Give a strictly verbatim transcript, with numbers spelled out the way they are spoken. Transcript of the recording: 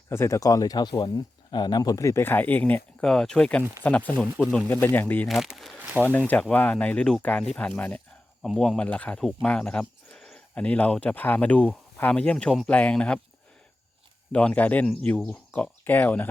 เกษตรกรหรือชาวสวนเอ่อนำผลผลิตไปขายเองเนี่ยก็ช่วยกันสนับสนุนอุดหนุนกันเป็นอย่างดีนะครับ เพราะเนื่องจากว่าในฤดูกาลที่ผ่านมาเนี่ยมะม่วงมันราคาถูกมากนะครับ อันนี้เราจะพามาดูพามาเยี่ยมชมแปลงนะครับ ดอนการ์เด้นอยู่เกาะแก้วนะครับ